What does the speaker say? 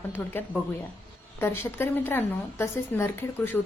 आपण थोडक्यात बघूया. तर शेतकरी मित्रांनो, तसेच नरखेड कृषी.